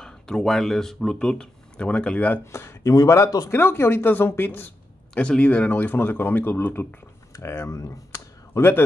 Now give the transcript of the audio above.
True Wireless, Bluetooth, de buena calidad y muy baratos. Creo que ahorita Soundpeats es el líder en audífonos económicos Bluetooth. Olvídate.